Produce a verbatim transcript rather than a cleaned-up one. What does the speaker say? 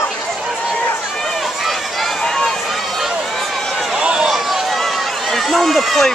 Is known to play.